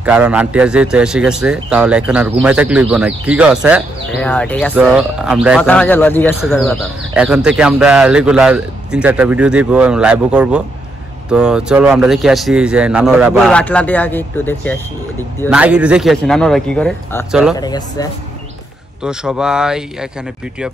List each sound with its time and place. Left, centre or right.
0.0 s speech: centre
17.6 s speech: centre
19.0 s speech: centre